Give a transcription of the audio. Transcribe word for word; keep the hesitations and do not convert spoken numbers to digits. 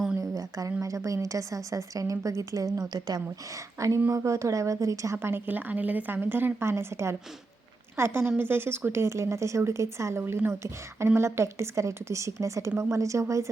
पाहून येऊया, कारण माझ्या बहिणीच्या सासऱ्यांनी बघितलेलं नव्हतं त्यामुळे. आणि मग थोडा वेळ घरी चहा पाणी केलं आणि लगेच आम्ही धरण पाहण्यासाठी आलो. आता ना मी जशी स्कूटी घेतली ना तशी एवढी काही चालवली नव्हती आणि मला प्रॅक्टिस करायची होती शिकण्यासाठी. मग मला जेव्हाही.